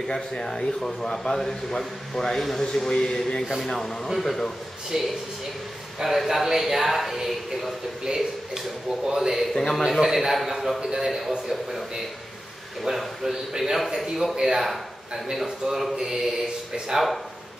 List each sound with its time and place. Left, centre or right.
0.1 s speech: centre
4.9 s a man's voice: centre
6.0 s speech: centre
9.0 s a man's voice: centre
9.5 s speech: centre
9.8 s speech: centre
10.8 s a man's voice: right
11.1 s speech: centre
12.8 s a man's voice: centre